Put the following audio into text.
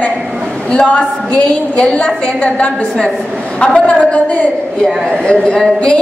Loss, gain எல்லாம் சேர்ந்தது தான் பிஸ்னஸ். அப்போ நமக்கு வந்து கெயின்.